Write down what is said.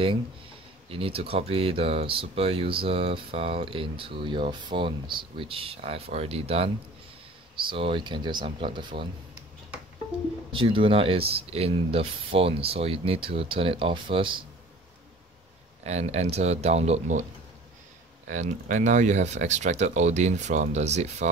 You need to copy the superuser file into your phones, which I've already done. So you can just unplug the phone. What you do now is in the phone, so you need to turn it off first and enter download mode. And right now you have extracted Odin from the zip file.